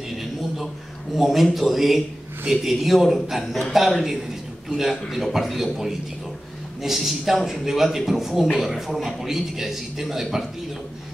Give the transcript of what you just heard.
En el mundo un momento de deterioro tan notable de la estructura de los partidos políticos. Necesitamos un debate profundo de reforma política, de sistema de partidos.